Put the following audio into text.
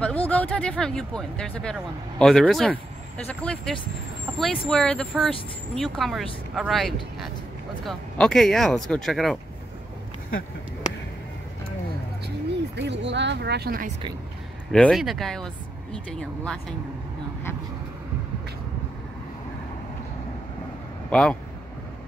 But we'll go to a different viewpoint. There's a better one. Oh, there is one? There's a cliff. There's a place where the first newcomers arrived at. Let's go. Okay, yeah, let's go check it out. Chinese, they love Russian ice cream. Really? See, the guy was eating and laughing and, you know, happy. Wow.